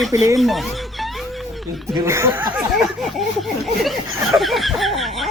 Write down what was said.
Pipiliin mo?